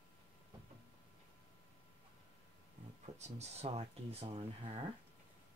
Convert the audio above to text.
And put some sockies on her.